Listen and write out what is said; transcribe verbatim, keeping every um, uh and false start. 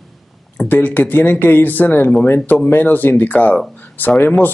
Del que tienen que irse en el momento menos indicado. Sabemos.